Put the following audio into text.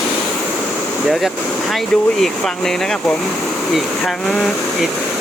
เดี๋ยวจะให้ดูอีกฝั่งหนึ่งนะครับผมอีกทั้งอีก